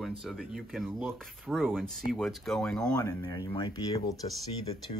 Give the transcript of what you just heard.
And so that you can look through and see what's going on in there. You might be able to see the two.